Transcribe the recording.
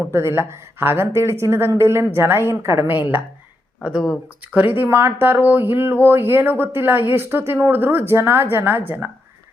ಮುಟ್ಟೋದಿಲ್ಲ. ಹಾಗಂತೇಳಿ ಚಿನ್ನದ ಅಂಗಡಿಯಲ್ಲೇನು ಜನ ಏನು ಕಡಿಮೆ ಇಲ್ಲ. ಅದು ಖರೀದಿ ಮಾಡ್ತಾರೋ ಇಲ್ವೋ ಏನೂ ಗೊತ್ತಿಲ್ಲ. ಎಷ್ಟೊತ್ತಿಗೆ ನೋಡಿದ್ರೂ ಜನ ಜನ ಜನ.